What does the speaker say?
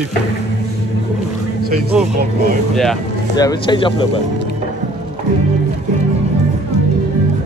Change the vlog vibe. Yeah, we'll change up a little bit.